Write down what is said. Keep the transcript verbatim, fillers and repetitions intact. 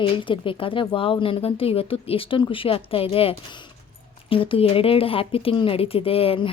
ಹೇಳ್ತಿರ್ಬೇಕಾದ್ರೆ, wow, ನನಗಂತೂ ಇವತ್ತು ಎಷ್ಟೊಂದು ಖುಷಿ ಆಗ್ತಾಯಿದೆ, ಇವತ್ತು ಎರಡೆರಡು ಹ್ಯಾಪಿ ಥಿಂಗ್ ನಡೀತಿದೆ.